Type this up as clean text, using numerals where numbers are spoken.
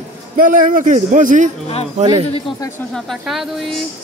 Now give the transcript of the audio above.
Beleza, meu querido, bonzinho. Olha aí. De confecções no atacado e...